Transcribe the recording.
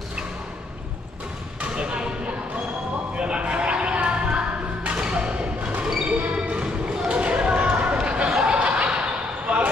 Ay, oo.